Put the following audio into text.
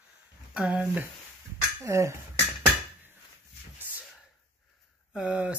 And a